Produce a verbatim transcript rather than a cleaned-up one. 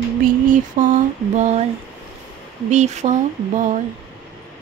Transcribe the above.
B for ball, B for ball.